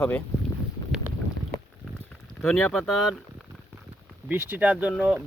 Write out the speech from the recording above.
হবে। ধনিয়া পাতার বৃষ্টিটার জন্য।